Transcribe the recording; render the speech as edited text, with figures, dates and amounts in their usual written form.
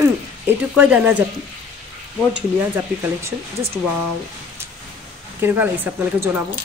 এইটো কয় দানা জাপি, বৰ ধুনীয়া জাপি collection, just wow. কেনেকুৱা লাগিছে আপোনালোকে জনাব।